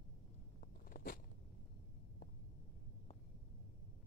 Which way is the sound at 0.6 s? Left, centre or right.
Left.